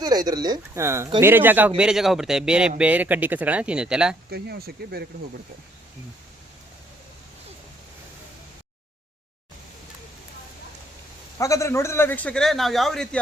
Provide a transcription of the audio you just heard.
ಇಲ್ಲ ಇದರಲ್ಲಿ. ಬೇರೆ ಜಾಗ ಹೋಗ್ಬಿಡ್ತವೆ, ಬೇರೆ ಬೇರೆ ಕಡ್ಡಿ ಕಸಗಳನ್ನ ತಿನ್ನುತ್ತೆ ಅಲ್ಲ. ಕಹಿ ಅಂಶಕ್ಕೆ ಬೇರೆ ಕಡೆ ಹೋಗ್ಬಿಡುತ್ತೆ. ಹಾಗಾದ್ರೆ ನೋಡಿದ್ರಲ್ಲ ವೀಕ್ಷಕರೇ, ನಾವು ಯಾವ ರೀತಿ.